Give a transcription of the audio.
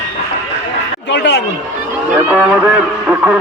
জলটা রাখুন। এখন আমাদের।